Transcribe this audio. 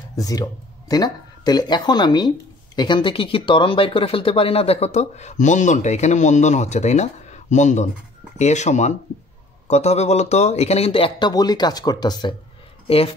0, তাই না? তাহলে এখন আমি এখান থেকে কি ত্বরণ বাইর করে ফেলতে পারি না? দেখো তো মন্দনটা, এখানে মন্দন হচ্ছে, তাই না? মন্দন এ সমান কত হবে বলো তো? এখানে কিন্তু একটা বলই কাজ করতেছে, এফ।